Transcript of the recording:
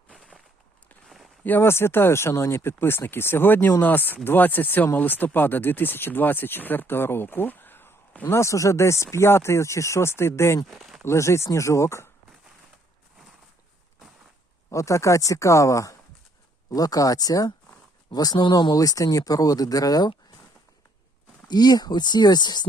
Я вас вітаю, шановні підписники. Сьогодні у нас 27 листопада 2024 року. У нас уже десь п'ятий чи шостий день лежить сніжок. Отака цікава локація. В основному листяні породи дерев. І оці ось.